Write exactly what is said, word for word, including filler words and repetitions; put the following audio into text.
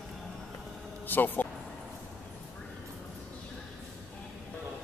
So far.